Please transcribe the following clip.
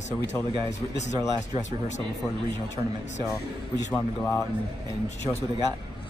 So we told the guys this is our last dress rehearsal before the regional tournament. So we just want them to go out and show us what they got.